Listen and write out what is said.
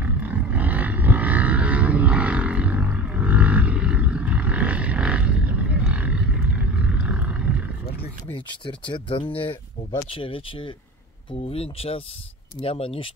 Хвърлихме и четирите дънни, обаче вече половин час няма нищо.